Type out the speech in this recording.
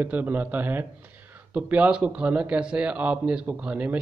बेहतर बनाता है। तो प्याज को खाना कैसे है, आपने इसको खाने में।